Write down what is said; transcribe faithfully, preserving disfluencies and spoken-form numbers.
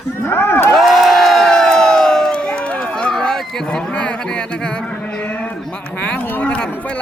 สองร้อยเจ็ดสิบห้าคะแนนนะครับ มหาโหดนะครับบั้งไฟ.